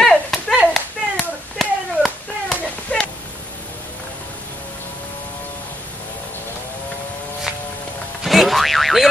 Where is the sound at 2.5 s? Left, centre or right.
Centre.